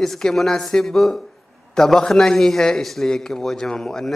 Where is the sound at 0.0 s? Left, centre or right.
Centre.